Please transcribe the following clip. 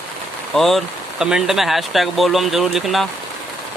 और कमेंट में #बोलबम जरूर लिखना।